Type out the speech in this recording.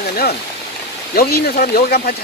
냐면 여기 있는 사람 여기 간판.